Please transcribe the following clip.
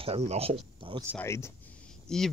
Hella hot outside.